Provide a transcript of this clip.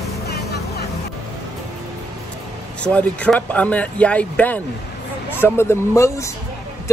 Sawasdee krap, I'm at Yai Ben. Some of the most